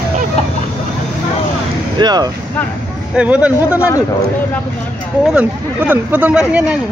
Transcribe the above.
Yo. Boten, boten aku. Boten, boten, boten pas ngene aku.